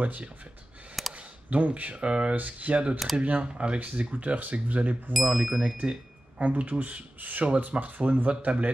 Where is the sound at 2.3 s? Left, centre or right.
Right.